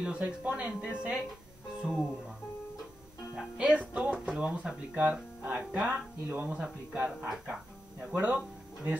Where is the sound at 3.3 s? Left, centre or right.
Centre.